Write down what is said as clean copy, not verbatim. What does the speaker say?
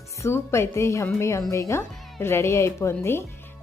Soup అయితే యమ్మీ యమ్మీగా ready అయిపోయింది.